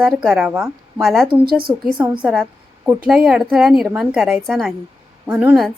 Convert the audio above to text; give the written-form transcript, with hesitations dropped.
करावा. मला तुमच्या सुखी संसारात कुठलाही अडथळा निर्माण करायचा नाही. म्हणूनच.